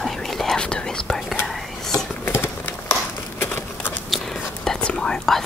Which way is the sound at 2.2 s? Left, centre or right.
Left.